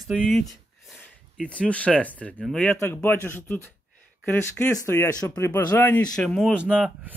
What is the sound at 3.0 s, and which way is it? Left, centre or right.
Speech, left.